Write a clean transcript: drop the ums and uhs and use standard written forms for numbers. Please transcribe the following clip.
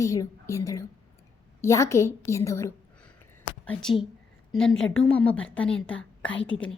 ಹೇಳು ಎಂದಳು. ಯಾಕೆ ಎಂದವರು. ಅಜ್ಜಿ, ನನ್ನ ಲಡ್ಡು ಮಾಮ ಬರ್ತಾನೆ ಅಂತ ಕಾಯ್ತಿದ್ದೀನಿ.